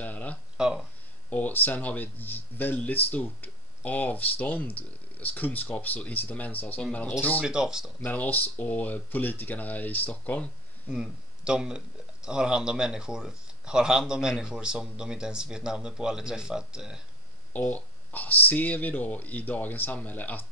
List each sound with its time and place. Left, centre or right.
0.0 s a sound: left
0.6 s a sound: centre
1.3 s speech: left
7.4 s speech: centre
8.0 s speech: left
10.9 s speech: centre
17.5 s speech: left